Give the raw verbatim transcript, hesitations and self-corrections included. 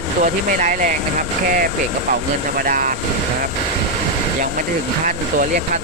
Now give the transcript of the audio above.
ตัวที่ไม่ร้ายแรงนะครับ แค่เปลี่ยนกระเป๋าเงินธรรมดานะครับ ยังไม่ได้ถึงขั้นตัวเรียกค่า